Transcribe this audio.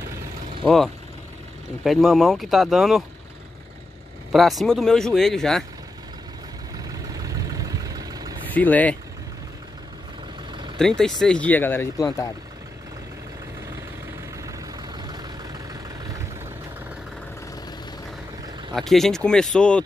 Ó, tem pé de mamão que tá dando pra cima do meu joelho já. Filé. 36 dias, galera, de plantado. Aqui a gente começou.